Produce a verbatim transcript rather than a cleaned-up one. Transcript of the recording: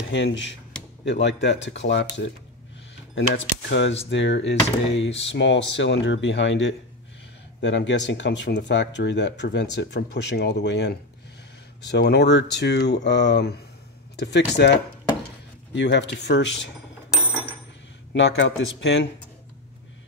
Hinge it like that to collapse it. And that's because there is a small cylinder behind it that I'm guessing comes from the factory that prevents it from pushing all the way in. So in order to, um, to fix that, you have to first knock out this pin.